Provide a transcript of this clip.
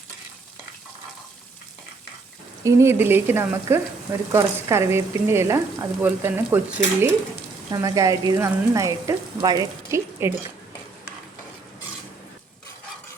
ഇനി ഇതിലേക്ക് നമുക്ക് ഒരു കുറച്ച് കറിവേപ്പിന്റെ ഇല, അതുപോലെ തന്നെ കൊച്ചുള്ളി നമുക്ക് ആഡ് ചെയ്ത് നന്നായിട്ട് വഴറ്റി എടുക്കാം.